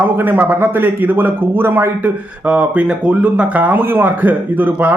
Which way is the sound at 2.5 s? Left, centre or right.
Centre.